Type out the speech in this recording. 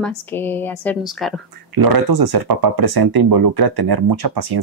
Que hacernos cargo. Los retos de ser papá presente involucra tener mucha paciencia.